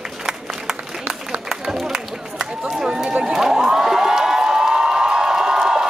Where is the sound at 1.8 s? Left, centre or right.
Centre.